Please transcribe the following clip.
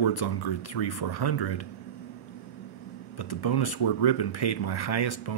Words on grid 3 for 100, but the bonus word ribbon paid my highest bonus.